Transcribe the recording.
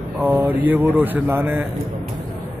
और ये वो रोशनदान है।